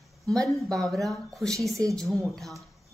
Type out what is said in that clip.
मन बावरा खुशी से झूम उठा।